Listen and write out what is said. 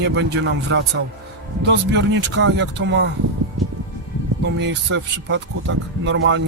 Nie będzie nam wracał do zbiorniczka, jak to ma miejsce w przypadku tak normalnie.